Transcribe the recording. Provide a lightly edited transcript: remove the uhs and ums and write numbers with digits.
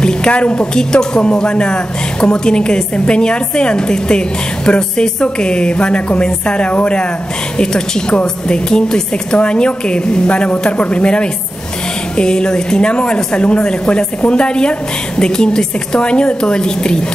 Explicar un poquito cómo tienen que desempeñarse ante este proceso que van a comenzar ahora estos chicos de quinto y sexto año que van a votar por primera vez. Lo destinamos a los alumnos de la escuela secundaria de quinto y sexto año de todo el distrito.